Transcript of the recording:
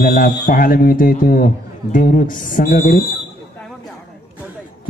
आपल्याला पाहायला मिळतोय तो देवरुख संघाकडून.